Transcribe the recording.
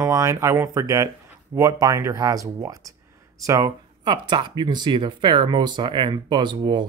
The line, I won't forget what binder has what. So up top, you can see the Pheromosa and Buzzwole